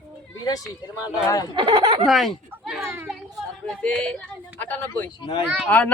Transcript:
82। নাই। তারপরে 98। নাই। আর।